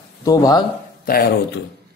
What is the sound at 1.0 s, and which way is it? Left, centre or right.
Speech, left.